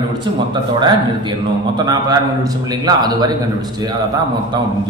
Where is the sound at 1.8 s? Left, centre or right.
Centre.